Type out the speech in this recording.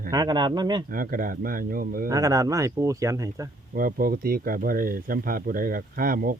หากระดาษมาไหม หากระดาษมาโยมเอ้ย หากระดาษมาให้ปู่เขียนให้ซะ ว่าปกติก็บ่ได้สัมภาษณ์ผู้ใดก็ข้ามก